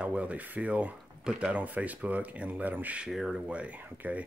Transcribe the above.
How well they feel. Put that on Facebook and let them share it away, okay?